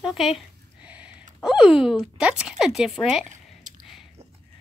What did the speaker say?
Okay. Ooh, that's kind of different.